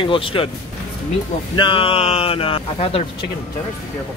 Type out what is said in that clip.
Looks good. Meatloaf. No, no. I've had their chicken tenders here before.